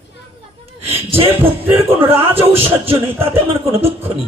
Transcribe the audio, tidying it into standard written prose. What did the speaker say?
যে পুত্রের কোনো রাজ ঐশ্বর্য নেই তাতে আমার কোনো দুঃখ নেই।